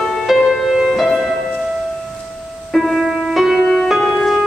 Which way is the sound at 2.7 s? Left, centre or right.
Centre.